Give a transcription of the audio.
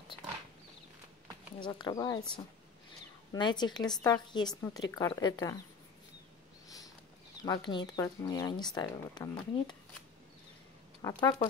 Не закрывается. На этих листах есть внутри это магнит, поэтому я не ставила там магнит. А так.